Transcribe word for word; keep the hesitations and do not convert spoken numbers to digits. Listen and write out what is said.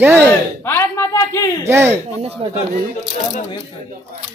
जय। भारत माता की जय।